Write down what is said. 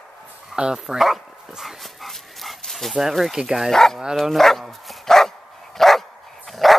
Afraid. Is that Ricky guy, though? I don't know.